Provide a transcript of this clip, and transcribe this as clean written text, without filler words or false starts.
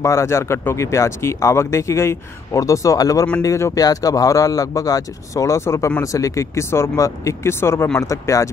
12,000 कट्टों की प्याज की आवक देखी गई। और दोस्तों अलवर मंडी का जो प्याज का भाव रहा लगभग आज 1600 रुपये मन से लेकर 2100 रुपये मन तक प्याज।